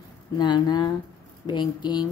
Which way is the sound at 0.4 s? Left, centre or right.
Centre.